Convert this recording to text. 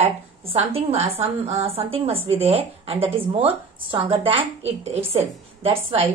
Something must be there, and that is more stronger than it itself. That's why.